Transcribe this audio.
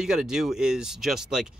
You got to do is just like